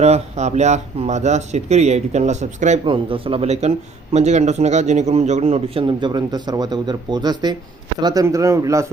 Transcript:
आपल्या माझा शेतकरी या यूट्यूब चॅनलला सबस्क्राईब करून जसं बेल आयकन म्हणजे घंटा नका, जेणेकरून माझ्याकडून नोटिफिकेशन तुमच्यापर्यंत सर्वात अगोदर पोहोच असते. चला तर मित्रांनो, व्हिडिओला.